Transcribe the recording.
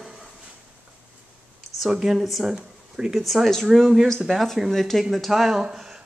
So again, it's a pretty good sized room. Here's the bathroom. They've taken the tile.